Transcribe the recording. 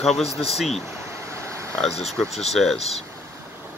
Covers the sea, as the scripture says.